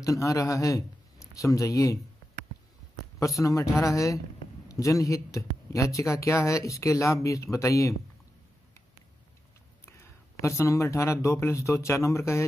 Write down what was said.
आ रहा है, समझाइए। प्रश्न नंबर 18 है, जनहित याचिका क्या है, इसके लाभ भी बताइए। प्रश्न नंबर 18 2 + 2 4 नंबर का है।